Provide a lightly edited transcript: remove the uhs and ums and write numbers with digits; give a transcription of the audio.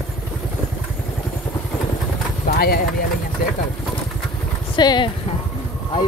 Vaya, había leña seca. Sí. Ahí.